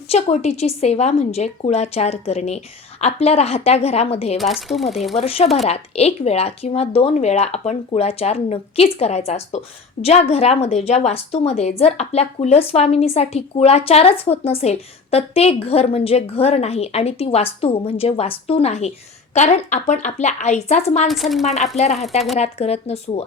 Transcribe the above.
उच्च कोटीची सेवा म्हणजे कुळाचार करणे. आपल्या राहत्या घरामध्ये, वास्तूमध्ये वर्षभरात एक वेळा किंवा दोन वेळा आपण कुळाचार नक्कीच करायचा असतो. ज्या घरामध्ये, ज्या वास्तूमध्ये जर आपल्या कुलस्वामिनीसाठी कुळाचारच होत नसेल तर ते घर म्हणजे घर नाही आणि ती वास्तू म्हणजे वास्तू नाही. कारण आपण आपल्या आईचाच मान सन्मान आपल्या राहत्या घरात करत नसू.